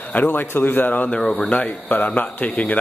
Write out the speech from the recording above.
I don't like to leave that on there overnight, but I'm not taking it